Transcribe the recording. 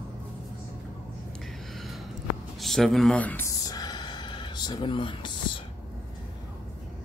7 months. 7 months.